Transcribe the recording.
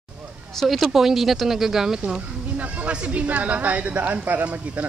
So ito po, hindi na to nagagamit, no? Hindi na po kasi Dito na lang tayo dadaan para makita.